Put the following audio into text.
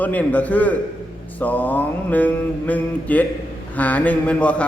ตัวเน้นก็คือ 21 17 51แม่นบ่ครับ